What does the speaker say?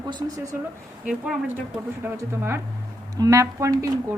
Question শেষ হলো। এরপর আমরা যেটা করবো সেটা হচ্ছে তোমার ম্যাপ পয়েন্টিং করবো।